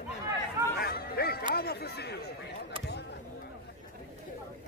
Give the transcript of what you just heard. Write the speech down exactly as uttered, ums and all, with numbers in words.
Ei, calma, Francisco.